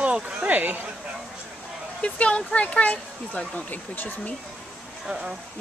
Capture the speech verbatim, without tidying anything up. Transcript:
Little cray. He's going cray cray. He's like, don't take pictures of me. Uh-oh.